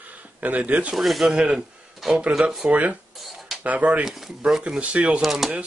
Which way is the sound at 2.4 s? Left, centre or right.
Right.